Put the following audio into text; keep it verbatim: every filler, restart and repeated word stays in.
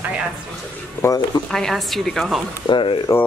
I asked you to leave. What? I asked you to go home. Alright, well.